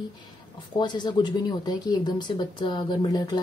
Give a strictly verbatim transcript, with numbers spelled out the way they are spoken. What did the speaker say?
Of course ऐसा कुछ भी नहीं होता है कि एकदम से बच्चा अगर मिडिल क्लास।